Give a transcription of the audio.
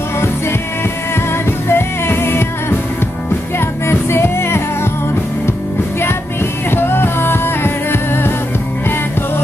Down you lay, got me down, got me hard up and.